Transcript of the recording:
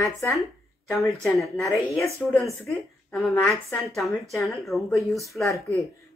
Maths and Tamil channel நிறைய ஸ்டூடெண்ட்ஸுக்கு நம்ம maths and Tamil channel ரொம்ப யூஸ்ஃபுல்லாக இருக்குது.